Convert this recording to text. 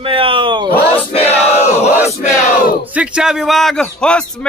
में आओ, होश में आओ, होश में आओ। शिक्षा विभाग होश में।